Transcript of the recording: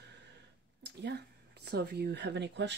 Yeah, so if you have any questions,